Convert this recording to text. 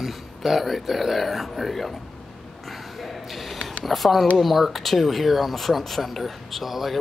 That right there, there you go. I found a little mark too here on the front fender. So like